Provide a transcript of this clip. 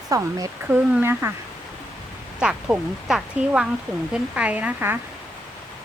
2 เมตรครึ่งเนี่ยค่ะ จากถุงจากที่วางถุงขึ้นไปนะคะ